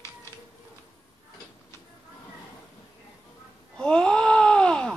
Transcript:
Oh!